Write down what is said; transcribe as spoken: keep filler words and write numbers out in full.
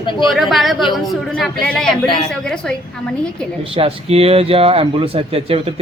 पोरं बाळ बघून सोडून आपल्याला ॲम्ब्युलन्स वगैरे सोय आम्हाला हे केलेलं. शासकीय ज्या ॲम्ब्युलन्स आहेत त्याच्या व्यतिरिक्त.